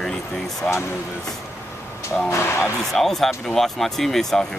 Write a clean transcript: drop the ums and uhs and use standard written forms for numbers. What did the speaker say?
Or anything, so I knew this. I was happy to watch my teammates out here.